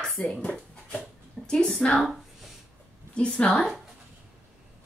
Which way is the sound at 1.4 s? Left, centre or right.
Centre.